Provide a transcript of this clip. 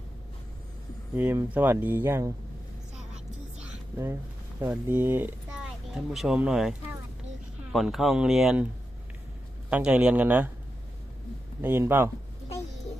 ยิมสวัสดียัง สวัสดีค่ะ นะสวัสดี สวัสดี ท่านผู้ชมหน่อย สวัสดีค่ะ ก่อนเข้าโรงเรียน ตั้งใจเรียนกันนะ ได้ยินเปล่า ได้ยิน